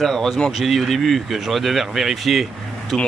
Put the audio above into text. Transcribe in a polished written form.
Heureusement que j'ai dit au début que je devais vérifier tout mon